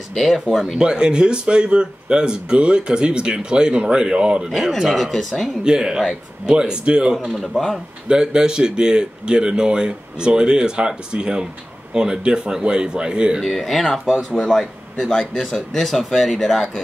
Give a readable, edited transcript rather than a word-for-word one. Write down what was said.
Dead for me now. But in his favor, that's good because he was getting played on the radio all the damn time. And the nigga could sing. Yeah, like, but still, bottom of the bottom. That shit did get annoying. Yeah. So it is hot to see him on a different wave right here. Yeah, and I fucks with like this some Fetty that I could.